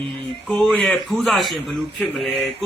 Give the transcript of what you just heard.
ကိုယ့်ရဲ့ဖူးစာရှင်ဘယ်လိုဖြစ်မလဲ။